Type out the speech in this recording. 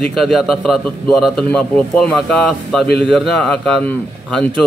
Jika di atas 100 250 volt maka stabilizernya akan hancur.